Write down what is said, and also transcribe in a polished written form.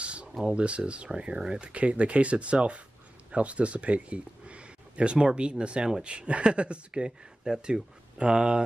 All this is right here, right? The case itself helps dissipate heat. There's more meat in the sandwich. Okay, that too.